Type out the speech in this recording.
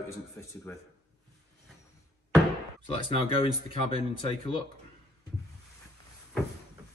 Isn't fitted with. So let's now go into the cabin and take a look.